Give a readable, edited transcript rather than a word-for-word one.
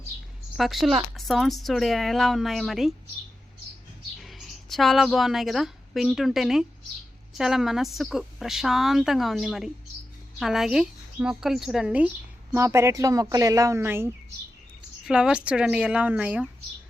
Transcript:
పక్షుల సౌండ్స్ చూడు ఎలా ఉన్నాయో మరి, చాలా బాగున్నాయి కదా. వింటుంటేనే చాలా మనస్సుకు ప్రశాంతంగా ఉంది మరి. అలాగే మొక్కలు చూడండి, మా పెరట్లో మొక్కలు ఎలా ఉన్నాయి, ఫ్లవర్స్ చూడండి ఎలా ఉన్నాయో.